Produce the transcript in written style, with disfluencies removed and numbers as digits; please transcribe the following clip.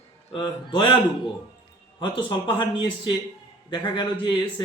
দয়ালু ও হয়তো স্বল্পাহার নিয়ে এসছে, দেখা গেল যে।